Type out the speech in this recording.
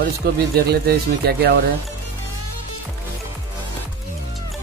और इसको भी देख लेते हैं इसमें क्या क्या और है।